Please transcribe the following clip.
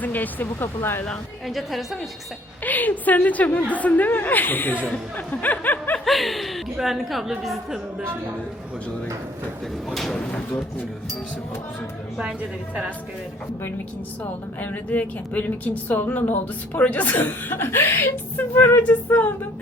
Geçti bu kapılardan. Önce terasa mı çıksak? Sen de çok mutlusun, değil mi? Çok heyecanlı. Güvenlik abla bizi tanıdı. Şimdi hocalara gidip tek tek aşağı 4 müydü? Neyse, 9'a gidelim. Bence de bir teras görelim. Bölüm ikincisi oldum. Emre diyor ki bölüm ikincisi oldum da ne oldu? Spor hocası. Spor hocası oldum.